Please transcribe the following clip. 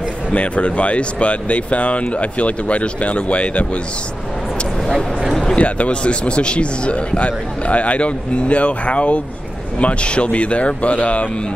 Manfred advice, but they found, I feel like the writers found a way that was, yeah, that was, so she's, I don't know how much she'll be there, but.